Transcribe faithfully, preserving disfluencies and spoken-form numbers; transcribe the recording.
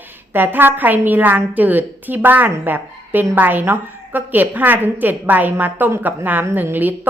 แต่ถ้าใครมีรางจืดที่บ้านแบบเป็นใบเนาะก็เก็บ ห้าถึงเจ็ด ใบมาต้มกับน้ำหนึ่งลิตร